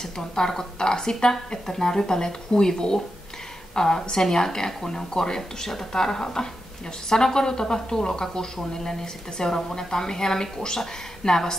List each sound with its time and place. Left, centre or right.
0.0 s a woman's voice: centre